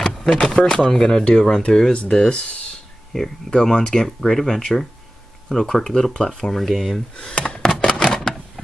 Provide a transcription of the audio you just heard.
I think the first one I'm going to do a run through is this here, Goemon's Great Adventure. Little quirky little platformer game.